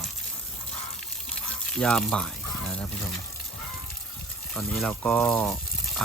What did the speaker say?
ยามบ่ายนะท่านผู้ชม ตอนนี้เราก็